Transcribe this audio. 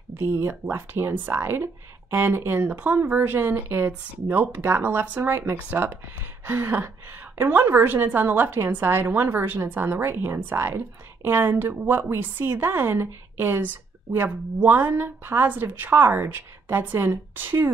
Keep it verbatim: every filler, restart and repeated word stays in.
the left-hand side. And in the plum version, it's, nope, got my lefts and right mixed up. In one version, it's on the left-hand side. In one version, it's on the right-hand side. And what we see then is we have one positive charge that's in two.